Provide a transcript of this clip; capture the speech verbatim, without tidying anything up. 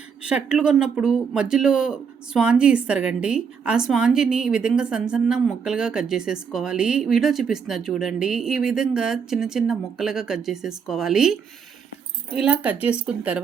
షర్ట్లు కొన్నప్పుడు మధ్యలో స్వాంజీ ఇస్తారు కండి, ఆ స్వాంజీని ఈ విధంగా సన్న సన్న ముక్కలుగా కట్ చేసేసుకోవాలి. వీడియో చూపిస్తున్నారు చూడండి, ఈ విధంగా చిన్న చిన్న ముక్కలుగా కట్ చేసేసుకోవాలి. ఇలా కట్ చేసుకున్న తర్వాత.